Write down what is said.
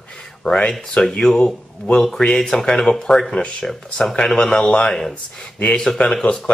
right? So you will create some kind of a partnership, some kind of an alliance. The Ace of Pentacles